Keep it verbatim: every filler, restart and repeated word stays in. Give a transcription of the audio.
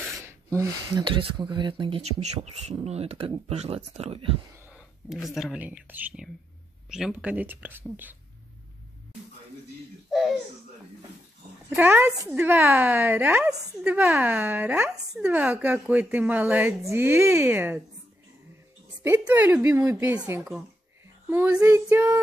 На турецком говорят на geçmiş olsun, но это как бы пожелать здоровья. Выздоровления, точнее. Ждем, пока дети проснутся. Раз, два, раз, два, раз, два. Какой ты молодец. Спеть твою любимую песенку? Музычок.